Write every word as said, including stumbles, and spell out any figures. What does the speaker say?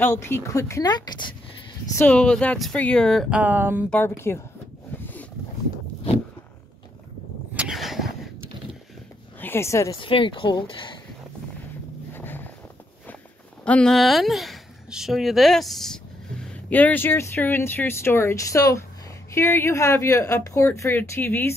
L P Quick Connect. So that's for your um, barbecue. Like I said, it's very cold. And then, I'll show you this. There's your through and through storage. So here you have your a port for your T V.